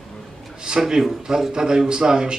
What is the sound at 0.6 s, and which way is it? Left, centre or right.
Speech, centre.